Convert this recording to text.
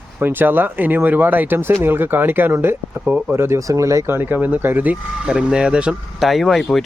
അപ്പോൾ ഇൻഷാല്ല ഇനിയും ഒരുപാട് ഐറ്റംസ് നിങ്ങൾക്ക് കാണിക്കാനുണ്ട്. അപ്പോൾ ഓരോ ദിവസങ്ങളിലായി കാണിക്കാമെന്ന് കരുതി, കാരണം ഇന്ന് ഏകദേശം ടൈമായി പോയിട്ടുണ്ട്.